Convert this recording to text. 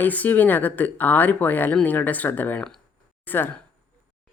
ICUവിനകത്ത് ആര് പോയാലും നിങ്ങളുടെ ശ്രദ്ധ വേണം. സർ.